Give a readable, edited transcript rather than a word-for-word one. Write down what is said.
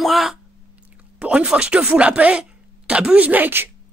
Moi? Pour une fois que je te fous la paix, t'abuses, mec.